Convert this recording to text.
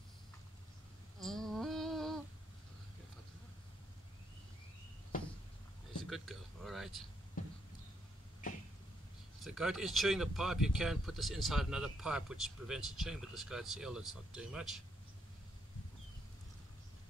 He's a good girl. All right. If the goat is chewing the pipe, you can put this inside another pipe, which prevents it chewing, but this goat's ill, it's not doing much.